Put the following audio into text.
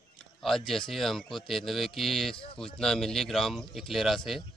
आज जैसे ही हमको तेंदुए की सूचना मिली ग्राम इकलेरा से,